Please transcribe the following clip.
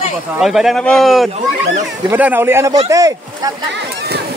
Oy, padang na pod. Di padang naulian na pod, te.